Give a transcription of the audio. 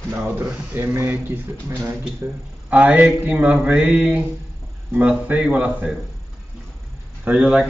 La otra, mx menos x0. AX más BY más C igual a 0. Entonces yo la